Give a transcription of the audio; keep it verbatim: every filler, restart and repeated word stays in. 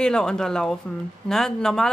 Fehler unterlaufen. Ne? Normalerweise